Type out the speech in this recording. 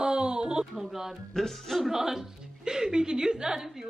Oh god. This. Oh god. We can use that if you